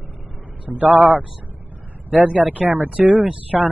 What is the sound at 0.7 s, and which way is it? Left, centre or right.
Speech, right.